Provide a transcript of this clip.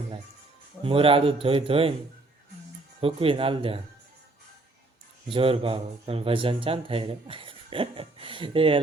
મુરાદું ધોઈ ધોઈને હુકવીને આલ દે, જોર ભાવ, પણ વજન ચાન થઈ રે એ.